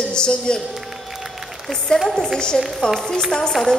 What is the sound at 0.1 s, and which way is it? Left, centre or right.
Speech, left.